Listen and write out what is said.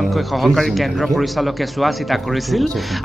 সহকাৰী কেন্দ্ৰ পৰিচালকে চোৱা চিতা কৰিছিল।